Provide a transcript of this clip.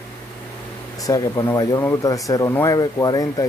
O sea que para Nueva York me gusta el 09 40.